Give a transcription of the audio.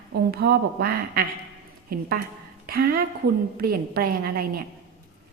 องค์พ่อบอกว่าอ่ะเห็นปะถ้าคุณเปลี่ยนแปลงอะไรเนี่ย